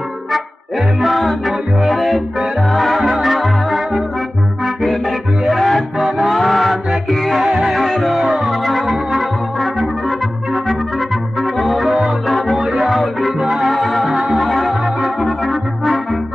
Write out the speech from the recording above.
En vano yo he de esperar que me quieras como te quiero. Todo lo voy a olvidar.